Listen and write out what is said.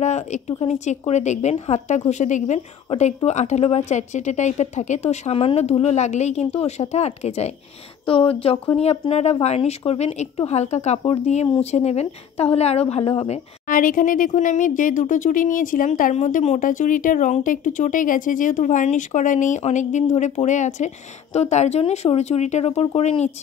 একটুখানি চেক করে দেখবেন, হাতটা ঘষে দেখবেন, ওটা একটু আঠালো বা চ্যাটচ্যাটে টাইপের থাকে, তো সামান্য ধুলো লাগলেই কিন্তু ওর সাথে আটকে যায়। তো যখনই আপনারা ভার্নিশ করবেন একটু হালকা কাপড় দিয়ে মুছে নেবেন, তাহলে আরও ভালো হবে। আর এখানে দেখুন আমি যে দুটো চুড়ি নিয়েছিলাম তার মধ্যে মোটা চুড়িটার রঙটা একটু চটে গেছে, যেহেতু ভার্নিশ করা নেই, অনেক দিন ধরে পড়ে আছে, তো তার জন্য সরু চুড়িটার ওপর করে নিচ্ছি।